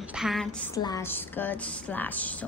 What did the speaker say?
Pants slash skirt slash.